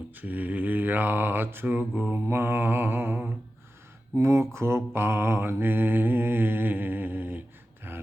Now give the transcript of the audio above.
চেয়ে আছো গো মা মুখ পানে? কেন?